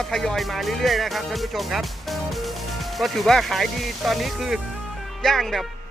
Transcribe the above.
ทยอยมาเรื่อยๆนะครับท่านผู้ชมครับ ก็ถือว่าขายดีตอนนี้คือ ย่างแบบ